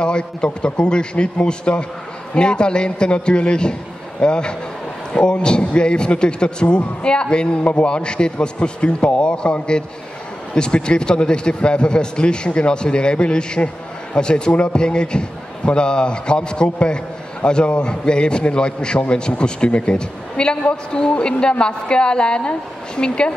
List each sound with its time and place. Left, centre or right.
0.0 s a man's voice: left